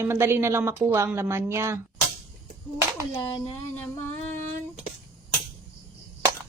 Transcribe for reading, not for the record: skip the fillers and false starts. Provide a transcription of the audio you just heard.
Madali na lang makuha ang laman niya. Uulan na naman.